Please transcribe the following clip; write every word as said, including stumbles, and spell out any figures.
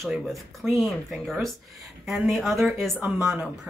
With clean fingers, and the other is a monoprint.